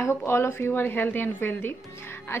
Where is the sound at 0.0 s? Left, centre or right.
Left.